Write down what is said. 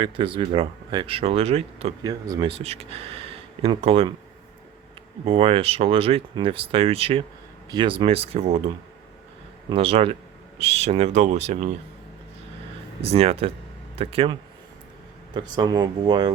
Пити з відра, а якщо лежить, то п'є з мисочки. Інколи буває, що лежить, не встаючи, п'є з миски воду. На жаль, ще не вдалося мені зняти таке. Так само буває.